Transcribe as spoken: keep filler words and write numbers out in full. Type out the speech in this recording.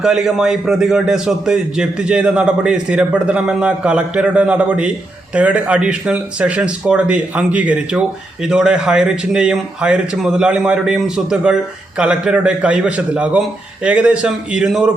താൽക്കാലികമായി പ്രതികളുടെ സ്വത്ത് ജപ്തി ചെയ്ത നടപടി സ്ഥിരപ്പെടുത്തണമെന്ന കളക്ടറുടെ നടപടി third additional sessions കോടതി അംഗീകരിച്ചു. ഇതോടെ ഹൈറിച്ചിന്റെയും ഹൈറിച്ച് മുതലാളിമാരുടെയും സ്വത്തുക്കൾ കളക്ടറുടെ കൈവശത്തിലാകും. ഏകദേശം ഇരുന്നൂറ്.